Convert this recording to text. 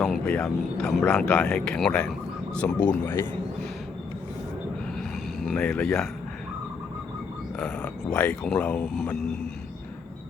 ต้องพยายามทำร่างกายให้แข็งแรงสมบูรณ์ไว้ ในระยะ วัยของเรามัน